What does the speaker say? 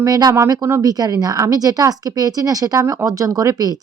Madam, আমি কোনো ভিখারি না, আমি যেটা আজকে পেয়েছি না সেটা আমি অর্জন করে পেয়েছি।